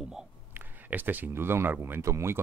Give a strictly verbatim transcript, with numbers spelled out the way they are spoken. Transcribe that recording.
Humo. Este es sin duda un argumento muy